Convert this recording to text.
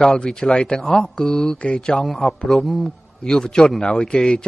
កលវិទ្យាល័យទាំងអស់គឺគេចង់អប់រំយុវជនឲ្យគេ។